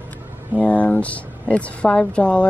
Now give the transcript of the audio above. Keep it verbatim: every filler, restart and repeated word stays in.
And it's five dollars.